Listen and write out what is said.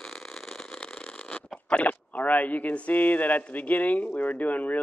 All right, you can see that at the beginning we were doing really